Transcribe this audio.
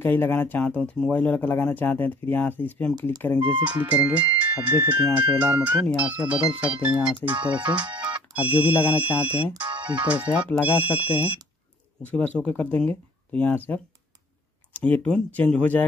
का ही लगाना चाहता हूँ, तो मोबाइल वाला का लगाना चाहते हैं तो फिर यहाँ से इस पर हम क्लिक करेंगे। जैसे क्लिक करेंगे आप देख सकते हैं यहाँ से अलार्म टोन यहाँ से बदल सकते हैं। यहाँ से इस तरह से आप जो भी लगाना चाहते हैं इस तरह से आप लगा सकते हैं। उसके बाद ओके कर देंगे तो यहाँ से आप ये टोन चेंज हो जाएगा।